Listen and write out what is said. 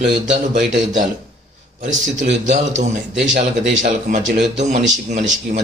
యుద్ధాలు, బయట యుద్ధాలు, పరిస్థితులు యుద్ధాలతో ఉన్నాయి. దేశాలకు దేశాలకు మధ్యలో యుద్ధం, మనిషికి మనిషికి.